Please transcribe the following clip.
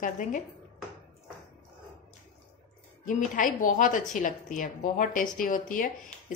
कर देंगे। ये मिठाई बहुत अच्छी लगती है, बहुत टेस्टी होती है।